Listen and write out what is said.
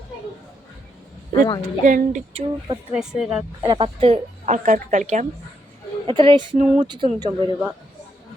ഇത് 2 to 10 വയസ്സ് വരെ, അല്ല, 10 ആൾക്കാർക്ക് കളിക്കാം. എത്ര വയസ്സ്? 199 രൂപ.